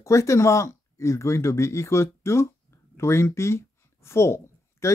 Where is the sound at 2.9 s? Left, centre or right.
Left.